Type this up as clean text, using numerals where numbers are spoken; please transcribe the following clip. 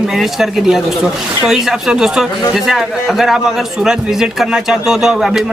Manage करके दिया दोस्तों। तो इस हिसाब से दोस्तों जैसे अगर आप सूरत विजिट करना चाहते हो तो अभी।